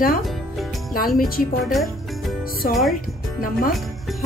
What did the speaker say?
लाल मिर्ची powder, salt, नमक।